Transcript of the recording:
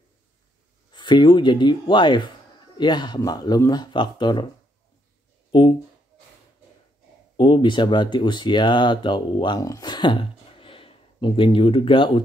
View jadi wife. Ya maklumlah faktor U. U bisa berarti usia atau uang. Mungkin juga.